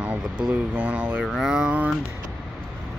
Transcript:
All the blue going all the way around.